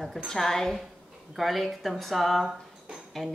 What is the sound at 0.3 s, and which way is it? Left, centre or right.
A woman's voice, centre.